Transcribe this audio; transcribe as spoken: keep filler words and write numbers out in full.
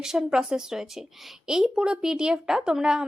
Process রয়েছে। এই পুরো পিডিএফটা তোমরা।